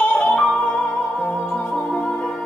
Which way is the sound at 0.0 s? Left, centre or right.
Left.